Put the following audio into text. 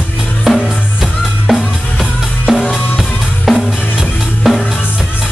(no speech)